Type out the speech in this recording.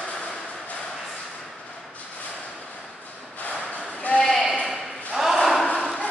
Good.